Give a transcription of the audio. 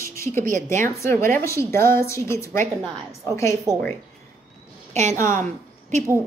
She could be a dancer. Whatever she does, she gets recognized, okay, for it. And people